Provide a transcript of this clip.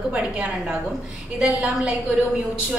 പഠിക്കാനുണ്ടാകും. ഇതെല്ലാം ലൈക്ക് ഒരു മ്യൂച്വൽ.